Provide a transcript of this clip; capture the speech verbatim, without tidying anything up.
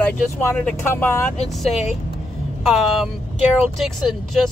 I just wanted to come on and say um, Daryl Dixon just.